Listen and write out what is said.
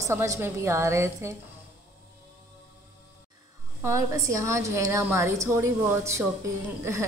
समझ में भी आ रहे थे। और बस यहाँ जो है ना हमारी थोड़ी बहुत शॉपिंग।